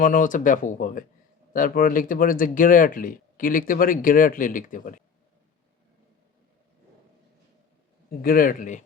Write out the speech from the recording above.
মানে হচ্ছে ব্যাপকভাবে। তারপরে লিখতে পারি যে গ্রেটলি, কি লিখতে পারি? গ্রেটলি লিখতে পারি, গ্রেটলি।